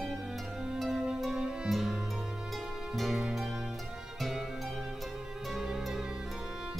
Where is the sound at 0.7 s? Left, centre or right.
Centre.